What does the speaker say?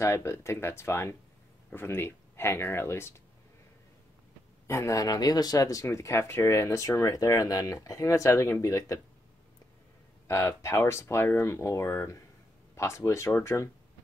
Side, but I think that's fine. Or from the hangar, at least. And then on the other side, there's going to be the cafeteria in this room right there, and then I think that's either going to be like the power supply room or possibly a storage room.